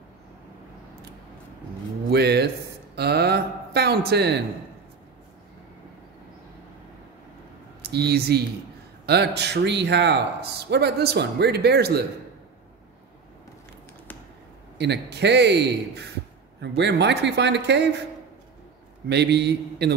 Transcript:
With a fountain. Easy. A tree house. What about this one? Where do bears live? In a cave. And where might we find a cave? Maybe in the